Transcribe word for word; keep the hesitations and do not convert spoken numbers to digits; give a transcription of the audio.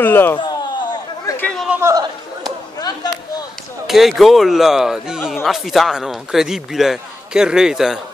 Che gol di Malfitano, incredibile, che rete!